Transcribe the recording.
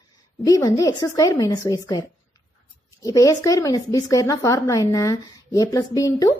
B வந்து x square minus y square. இப்போ ஏ square minus B ஸ்கொயர்னா formula என்ன? A plus B into